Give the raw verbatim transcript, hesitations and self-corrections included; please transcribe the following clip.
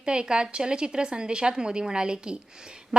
एका चलचित्र संदेशात मोदी म्हणाले की.